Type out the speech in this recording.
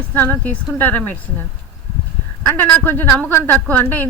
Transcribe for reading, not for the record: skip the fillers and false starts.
ఇస్తున్నాను, తీసుకుంటారా మెడిసిన్ అని. అంటే నాకు కొంచెం నమ్మకం తక్కువ. అంటే.